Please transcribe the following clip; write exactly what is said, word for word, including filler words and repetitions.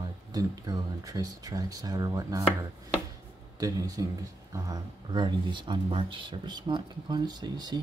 I didn't go and trace the tracks out or whatnot, or did anything uh, regarding these unmarked ServiceMod components that you see.